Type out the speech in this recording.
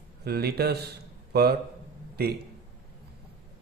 Liters per day.